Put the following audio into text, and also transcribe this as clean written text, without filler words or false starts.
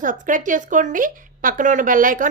Subscribe చేసుకోండి, పక్కన ఉన్న బెల్ ఐకాన్.